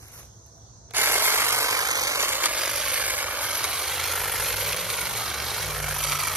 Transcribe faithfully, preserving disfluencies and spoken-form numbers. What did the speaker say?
(no speech)